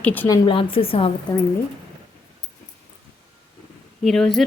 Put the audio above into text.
Kitchen and blogs స్వాగతం అండి. ఈరోజు